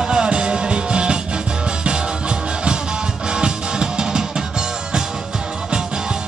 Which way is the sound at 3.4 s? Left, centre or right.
Right.